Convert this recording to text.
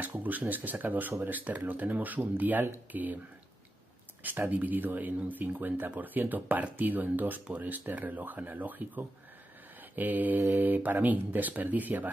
Las conclusiones que he sacado sobre este reloj: tenemos un dial que está dividido en un 50%, partido en dos por este reloj analógico. Para mí desperdicia.